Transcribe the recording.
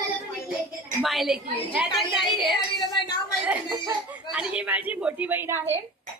मायलेकी ह्या त्या ताई आहे. आणि ही माझी मोठी बहीण आहे.